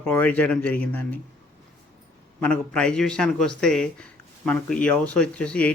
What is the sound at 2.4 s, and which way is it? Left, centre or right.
Speech, centre.